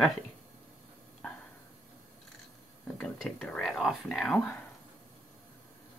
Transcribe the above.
Messy. I'm going to take the red off now.